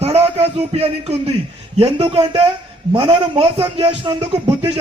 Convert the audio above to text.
తడాకా చూపియనికి ఉంది. ఎందుకంటే మనను మోసం చేసినందుకు బుద్ధి.